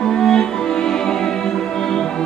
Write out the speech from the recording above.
And hear the